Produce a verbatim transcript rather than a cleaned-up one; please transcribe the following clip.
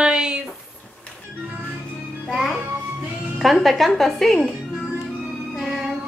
Nice. Canta, canta, sing.